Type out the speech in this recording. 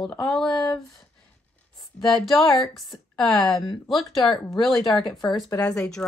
Olive. The darks look dark, really dark at first, but as they dry,